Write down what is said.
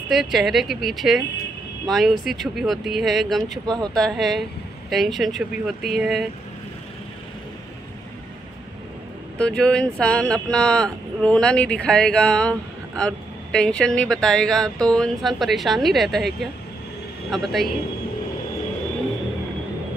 चेहरे के पीछे मायूसी छुपी होती है, गम छुपा होता है, टेंशन छुपी होती है। तो जो इंसान अपना रोना नहीं दिखाएगा और टेंशन नहीं बताएगा तो इंसान परेशान नहीं रहता है क्या? आप बताइए।